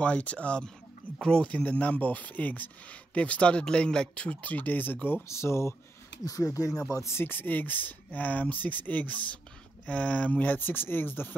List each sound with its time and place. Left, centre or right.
0.0 s speech: left
5.3 s speech: left
6.2 s speech: left
6.9 s speech: left
7.2 s speech: left